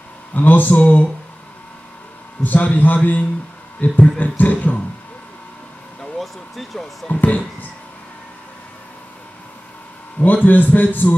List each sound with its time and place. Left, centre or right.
0.3 s a man's voice: left
2.4 s a man's voice: left
6.1 s speech: centre
7.1 s a man's voice: left
10.2 s a man's voice: left